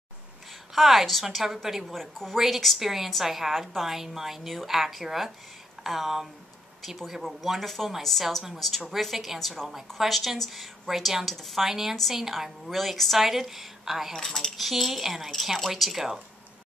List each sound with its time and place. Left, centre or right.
0.7 s speech: centre
2.0 s speech: centre
2.3 s speech: centre
3.3 s a woman's voice: centre
14.1 s speech: centre
14.6 s speech: centre